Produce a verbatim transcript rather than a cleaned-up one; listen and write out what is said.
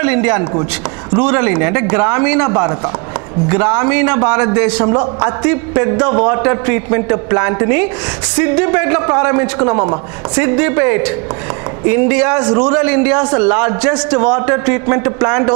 India అనుకోవచ్చు. Rural India అంటే గ్రామీణ భారత గ్రామీణ భారతదేశంలో అతి పెద్ద వాటర్ ట్రీట్మెంట్ ప్లాంట్ని సిద్దిపేటలో ప్రారంభించుకున్నామమ్మ. Siddipet India's rural India's largest water treatment plant.